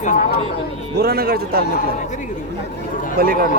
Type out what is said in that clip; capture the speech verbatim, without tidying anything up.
बुऱ्हाणनगरच्या तालमीतला आहे. पलीकडला.